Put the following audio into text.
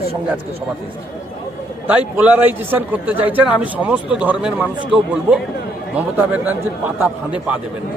সঙ্গে আজকে সভাতে এসেছে। তাই পোলারাইজেশন করতে চাইছেন। আমি সমস্ত ধর্মের মানুষকেও বলবো, মমতা ব্যানার্জির পাতা ফাঁদে পা দেবেন না।